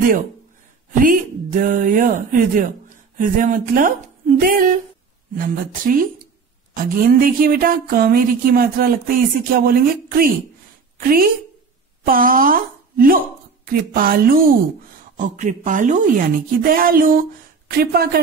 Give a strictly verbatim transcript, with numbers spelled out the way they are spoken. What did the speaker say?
हृदय, हृदय, हृदय मतलब दिल। Number three, again देखिए बेटा, क में री की मात्रा लगते ही इसे क्या बोलेंगे? क्री, कृपालु, कृपालु। और कृपालु यानी कि दयालु, कृपा कर।